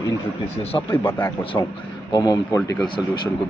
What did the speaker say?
इन्ट्रिकेसी सबै बताएको छौँ पर्मानेन्ट पोलिटिकल सल्युसनको।